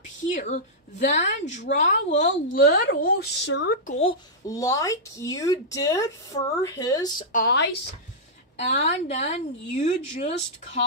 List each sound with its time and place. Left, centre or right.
0.3 s a woman's voice: left
4.5 s speech: centre
7.3 s speech: left
8.6 s a woman's voice: left